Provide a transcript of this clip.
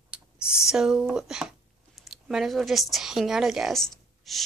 So, might as well just hang out, I guess.